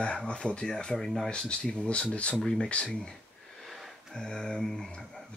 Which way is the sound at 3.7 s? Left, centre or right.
Centre.